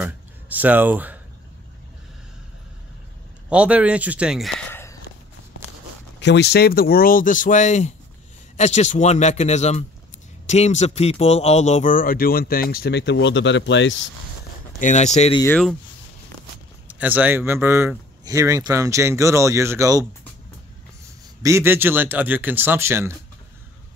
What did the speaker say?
So, all very interesting. Can we save the world this way? That's just one mechanism. Teams of people all over are doing things to make the world a better place. And I say to you, as I remember hearing from Jane Goodall years ago, be vigilant of your consumption.